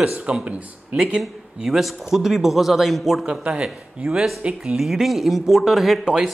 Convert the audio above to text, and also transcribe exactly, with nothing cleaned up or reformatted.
Companies, लेकिन US खुद भी बहुत ज़्यादा इंपोर्ट करता है। यूएस एक लीडिंग इंपोर्टर है टॉयज।